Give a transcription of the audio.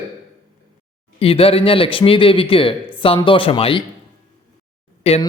ഇതറിഞ്ഞ ലക്ഷ്മി ദേവിക്ക് സന്തോഷമായി.